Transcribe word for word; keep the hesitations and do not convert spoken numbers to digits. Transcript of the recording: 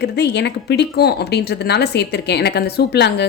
எனக்கு பிடிக்கும் அப்படின்றதுனால சேர்த்துருக்கேன். எனக்கு அந்த சூப்பில் அங்கே.